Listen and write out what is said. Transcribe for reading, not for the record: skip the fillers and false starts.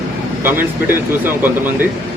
Comments పెట్టిన చూసాం కొంతమంది.